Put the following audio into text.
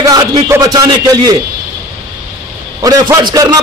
आदमी को बचाने के लिए और एफर्ट्स करना।